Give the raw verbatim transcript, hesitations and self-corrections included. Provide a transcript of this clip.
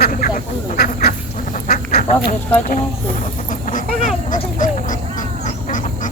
পকেটে কয়টা আছে?